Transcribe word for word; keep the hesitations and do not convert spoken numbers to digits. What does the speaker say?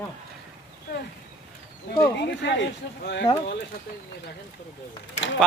দাও।